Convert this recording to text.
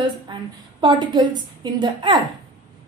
And particles in the air.